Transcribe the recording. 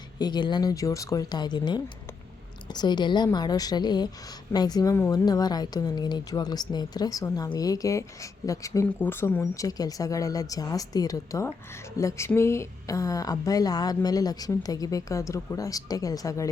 ಈಗೆಲ್ಲನೂ ಜೋಡಿಸ್ಕೊಳ್ತಾ ಇದ್ದೀನಿ. ಸೊ ಇದೆಲ್ಲ ಮಾಡೋಷ್ಟರಲ್ಲಿ maximum 1 hour ಆಯಿತು ನನಗೆ ನಿಜವಾಗ್ಲೂ ಸ್ನೇಹಿತರೆ. ಸೊ ನಾವು ಹೇಗೆ ಲಕ್ಷ್ಮೀನ ಕೂರಿಸೋ ಮುಂಚೆ ಕೆಲಸಗಳೆಲ್ಲ ಜಾಸ್ತಿ ಇರುತ್ತೋ, ಲಕ್ಷ್ಮೀ ಹಬ್ಬ ಎಲ್ಲ ಆದಮೇಲೆ ಲಕ್ಷ್ಮೀನ ತೆಗಿಬೇಕಾದ್ರೂ ಕೂಡ ಅಷ್ಟೇ ಕೆಲಸಗಳಿರುತ್ತೆ.